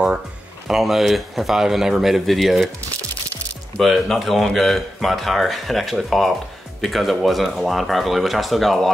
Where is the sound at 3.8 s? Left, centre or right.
Centre.